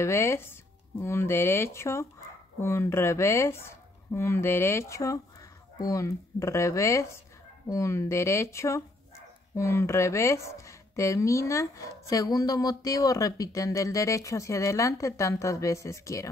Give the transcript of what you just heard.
Revés, un derecho, un revés, un derecho, un revés, un derecho, un revés. Termina. Segundo motivo, repiten del derecho hacia adelante tantas veces quieran.